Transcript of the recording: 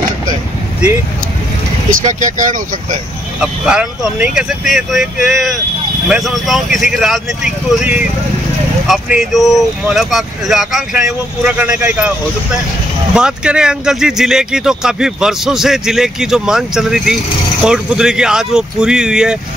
सकता है जी, इसका क्या कारण हो सकता है? अब कारण तो हम नहीं कह सकते, ये तो एक मैं समझता हूँ किसी की राजनीतिक को अपनी जो आकांक्षा है वो पूरा करने का एक हो सकता है। बात करें अंकल जी जिले की, तो काफी वर्षों से जिले की जो मांग चल रही थी कोटपूतली की, आज वो पूरी हुई है।